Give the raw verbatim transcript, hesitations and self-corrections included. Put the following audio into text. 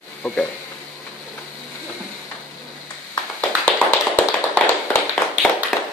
Oké.